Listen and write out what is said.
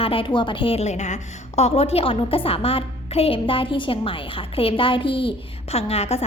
ได้ทั่วประเทศเลยนะคะ ออกรถที่อ่อนนุชก็สามารถเคลมได้ที่เชียงใหม่ค่ะ เคลมได้ที่พังงาก็ส